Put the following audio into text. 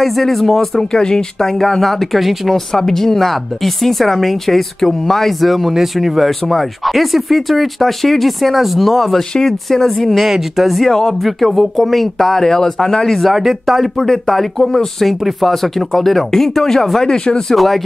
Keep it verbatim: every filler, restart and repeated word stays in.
Eles mostram que a gente tá enganado e que a gente não sabe de nada. E sinceramente é isso que eu mais amo nesse universo mágico. Esse featurette tá cheio de cenas novas, cheio de cenas inéditas, e é óbvio que eu vou comentar elas, analisar detalhe por detalhe, como eu sempre faço aqui no Caldeirão. Então já vai deixando seu like.